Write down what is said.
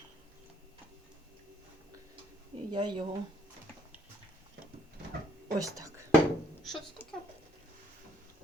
І я його ось так. Що це таке?